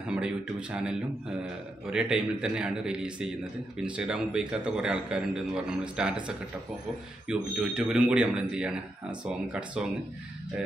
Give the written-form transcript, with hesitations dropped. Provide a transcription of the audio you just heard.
നമ്മുടെ യൂട്യൂബ് ചാനലിലും ഒരേ ടൈമിൽ തന്നെയാണ് റിലീസ് ചെയ്യുന്നത്. ഇൻസ്റ്റാഗ്രാം ഉപയോഗിക്കാത്ത കുറേ ആൾക്കാരുണ്ട് എന്ന് പറഞ്ഞു നമ്മൾ സ്റ്റാറ്റസ് ഒക്കെ ഇട്ടപ്പോൾ. അപ്പോൾ യൂട്യൂബിലും കൂടി നമ്മൾ എന്ത് ചെയ്യാണ്, ആ song cut song.